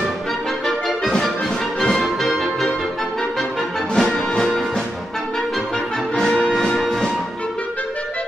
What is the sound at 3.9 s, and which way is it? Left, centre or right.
Music, centre.